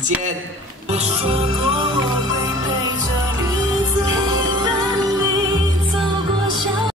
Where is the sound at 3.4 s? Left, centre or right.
Centre.